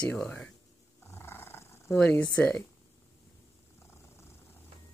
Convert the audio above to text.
You are. What do you say?